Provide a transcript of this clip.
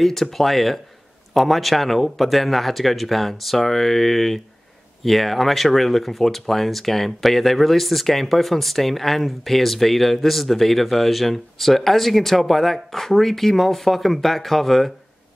To play it on my channel, but then I had to go to Japan. So yeah, I'm actually really looking forward to playing this game. But yeah, they released this game both on Steam and PS Vita. This is the Vita version. So as you can tell by that creepy motherfucking back cover,